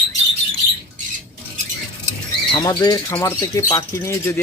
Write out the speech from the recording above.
আমাদের খামার থেকে পাখি নিয়ে যদি